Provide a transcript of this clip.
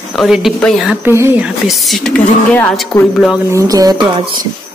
और ये डिब्बा यहाँ पे है, यहाँ पे सेट करेंगे। आज कोई ब्लॉग नहीं किया है तो आज।